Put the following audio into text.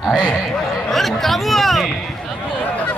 ہائے۔ ہن قابو۔